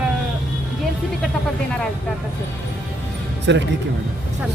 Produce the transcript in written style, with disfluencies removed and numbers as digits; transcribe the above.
GLCB तपास देणार आहेत आता सर. चला, ठीक आहे मॅडम.